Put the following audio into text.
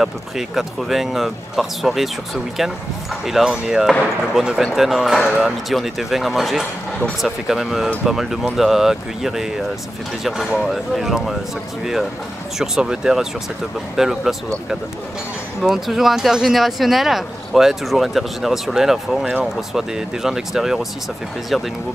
À peu près 80 par soirée sur ce week-end. Et là, on est à une bonne vingtaine. À midi, on était 20 à manger. Donc ça fait quand même pas mal de monde à accueillir et ça fait plaisir de voir les gens s'activer sur Sauveterre, sur cette belle place aux Arcades. Bon, toujours intergénérationnel? Ouais, toujours intergénérationnel à fond. Hein. On reçoit des gens de l'extérieur aussi, ça fait plaisir, des nouveaux.